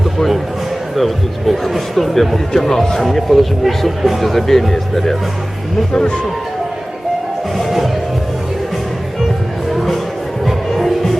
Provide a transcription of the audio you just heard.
Тобой Да, вот тут сбоку. Чтоб я мог не тягался. А мне положи мою сумку, где забей место рядом. Ну хорошо.